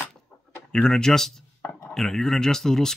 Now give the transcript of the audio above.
You're going to adjust, the little